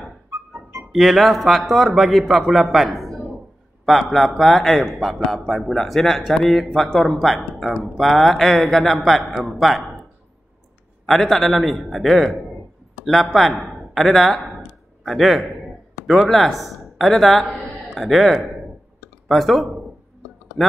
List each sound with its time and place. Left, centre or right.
0.3 s music: right
0.9 s a man's voice: centre
11.1 s a man's voice: centre